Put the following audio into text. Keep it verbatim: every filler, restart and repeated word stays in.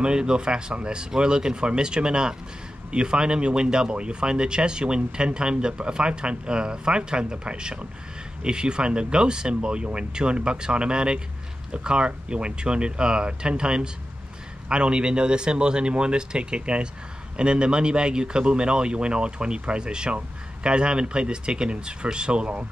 I'm gonna go fast on this. We're looking for Mister Manat. You find him, you win double. You find the chest, you win ten times the uh, five times uh, five times the price shown. If you find the ghost symbol, you win two hundred bucks automatic. The car, you win two hundred uh, ten times. I don't even know the symbols anymore in this ticket, guys. And then the money bag, you kaboom it all, you win all twenty prizes shown. Guys, I haven't played this ticket in for so long.